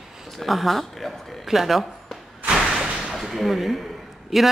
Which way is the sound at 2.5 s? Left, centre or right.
Centre.